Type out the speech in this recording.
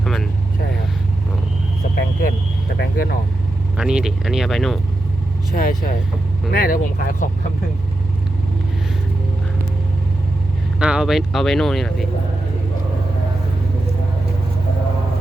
ถ้ามัน ใช่ครับ อ๋อ Spangle Spangle อ่อน อันนี้ดิ อันนี้ albino ใช่ใช่แม่เดี๋ยวผมขายของแป๊บนึง เอา albino นี่แหละพี่